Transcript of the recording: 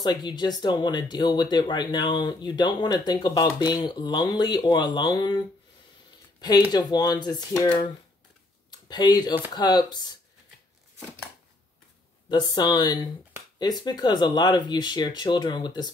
Like you just don't want to deal with it right now. You don't want to think about being lonely or alone. Page of Wands is here. Page of Cups. The Sun. It's because a lot of you share children with this